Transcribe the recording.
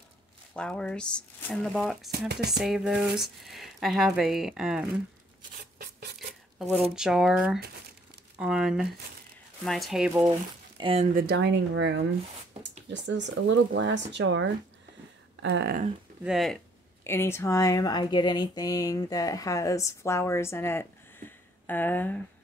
Flowers in the box. I have to save those. I have a little jar on my table in the dining room, just this a little glass jar that anytime I get anything that has flowers in it,